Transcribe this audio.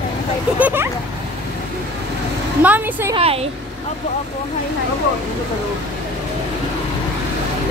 Mommy, say hi. Opo, opo. Hi, hi. Opo, dito sa loob.